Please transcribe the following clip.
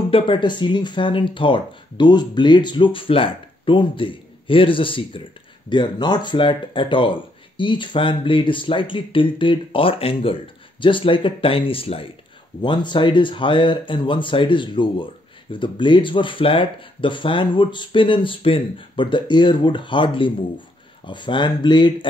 Looked up at a ceiling fan and thought, those blades look flat, don't they? Here is a secret. They are not flat at all. Each fan blade is slightly tilted or angled, just like a tiny slide. One side is higher and one side is lower. If the blades were flat, the fan would spin and spin, but the air would hardly move. A fan blade